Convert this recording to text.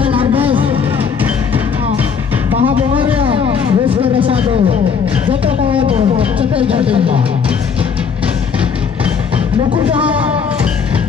ᱟᱨᱫᱟᱥ, ᱵᱟᱦᱟ ᱵᱚᱸᱜᱟ ᱨᱮᱭᱟᱜ ᱨᱟᱹᱥᱠᱟᱹ ᱨᱟᱥᱟ ᱫᱚ ᱡᱚᱛᱚ ᱠᱚ ᱵᱚᱱ ᱪᱮᱯᱮᱡ ᱦᱟᱹᱴᱤᱧ ᱢᱟ᱾ ᱱᱩᱠᱩ ᱡᱟᱦᱟᱸ।